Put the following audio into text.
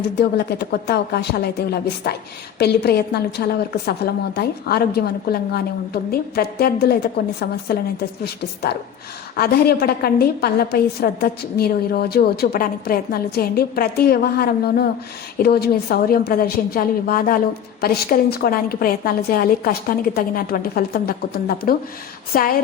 నిరుద్యోగులకైతే కొత్త అవకాశాలు అయితే లభిస్తాయి. పెళ్లి ప్రయత్నాలు చాలా వరకు సఫలమవుతాయి. ఆరోగ్యం అనుకూలంగానే ఉంటుంది. ప్రత్యర్థులు అయితే కొన్ని సమస్యలను అయితే సృష్టిస్తారు. అధైర్యపడకండి. పనులపై శ్రద్ధ మీరు ఈరోజు చూపడానికి ప్రయత్నాలు చేయండి. ప్రతి వ్యవహారంలోనూ ఈరోజు మీరు శౌర్యం ప్రదర్శించాలి. వివాదాలు పరిష్కరించుకోవడానికి ప్రయత్నాలు చేయాలి. కష్టానికి తగినటువంటి ఫలితం దక్కుతుంది. అప్పుడు.